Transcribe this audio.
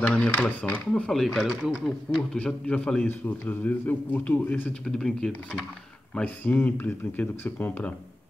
Na minha coleção. É como eu falei, cara, eu curto, já falei isso outras vezes, eu curto esse tipo de brinquedo, assim, mais simples, brinquedo que você compra.